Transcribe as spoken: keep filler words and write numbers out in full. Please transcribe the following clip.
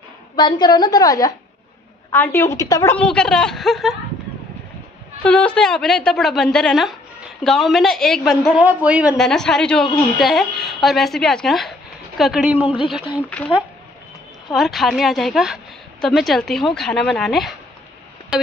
बंद करो ना दरवाज़ा। आंटी वो कितना बड़ा मुंह कर रहा है। तो दोस्तों यहाँ पे ना इतना बड़ा बंदर है ना, गांव में ना एक बंदर है, वही बंदर ना सारे जो घूमते हैं। और वैसे भी आजकल ना ककड़ी मूंगरी का टाइम पे है और खाने आ जाएगा। तो मैं चलती हूँ खाना बनाने।